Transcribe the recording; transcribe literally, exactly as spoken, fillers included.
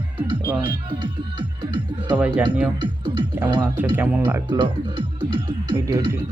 এবং সবাই জানিও কেমন আছো, কেমন লাগলো ভিডিওটি।